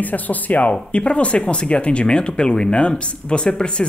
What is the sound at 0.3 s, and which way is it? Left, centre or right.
Speech, left.